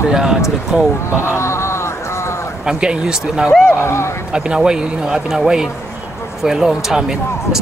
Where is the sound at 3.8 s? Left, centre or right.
Left.